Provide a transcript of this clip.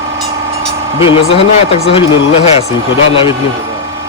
Блін, ну загинає так взагалі, ну, легесенько, да, навіть ну.